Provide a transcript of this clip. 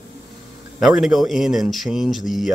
Now we're going to go in and change the